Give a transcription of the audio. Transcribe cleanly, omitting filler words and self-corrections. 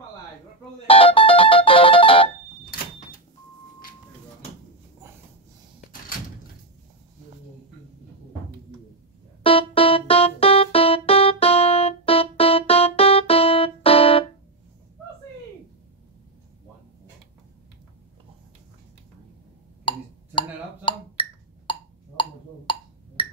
Live. There you go. 1, 2, 3, 4, 3, 0. Yeah. 1 4 3 3. Can you turn that up some?